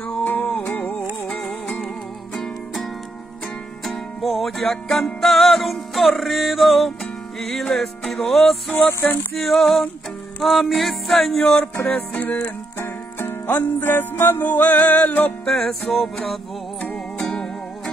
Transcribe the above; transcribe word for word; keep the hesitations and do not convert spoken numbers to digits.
Voy a cantar un corrido y les pido su atención a mi señor presidente Andrés Manuel López Obrador.